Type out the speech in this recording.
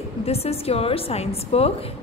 This is your science book.